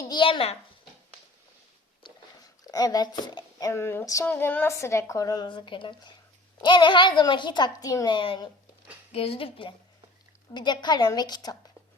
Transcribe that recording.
Diyemem. Evet. Şimdi nasıl rekorunuzu kırın? Yani her zamanki taktiğimle yani. Gözlükle. Bir de kalem ve kitap.